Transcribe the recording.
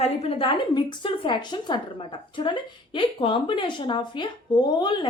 కలిపిన దాన్ని mixed fractions అంటారు అనమాట. చూడండి, a combination of a whole.